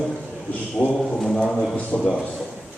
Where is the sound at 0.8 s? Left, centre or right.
Centre.